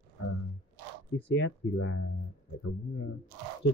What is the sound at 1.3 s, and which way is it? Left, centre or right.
Speech, left.